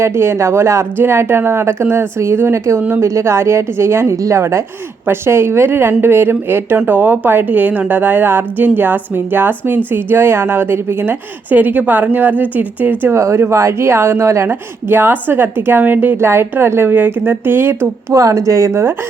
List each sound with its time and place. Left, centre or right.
0.0 s a woman's voice: right
13.1 s a woman's voice: right
14.5 s speech: right
16.1 s a woman's voice: right
18.1 s speech: right